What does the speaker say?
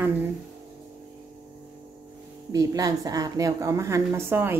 หั่น บีบล้างสะอาดแล้วก็เอามาหั่นมาซอย